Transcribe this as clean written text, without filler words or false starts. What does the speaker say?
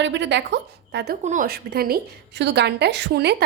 দেখো, তাতেও কোনো অসুবিধা নেই, শুধু গানটা শুনে।